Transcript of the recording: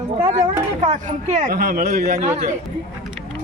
மிளகு காஞ்சி போச்சு.